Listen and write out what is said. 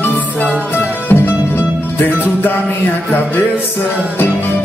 Dentro da minha cabeça.